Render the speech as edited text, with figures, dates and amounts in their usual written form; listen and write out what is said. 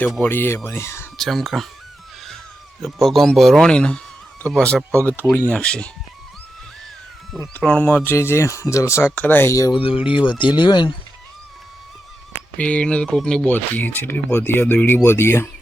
પડી એ બધી ચમકા પગમાં ભરવાની ને તો પાછા પગ તોડી નાખશે. ઉત્તરાયણમાં જે જે જલસા કરાય એ બધું વીડી વધેલી હોય ને, એને તો કોકની બોધી, જેટલી બોધી, દોયડી બોધી.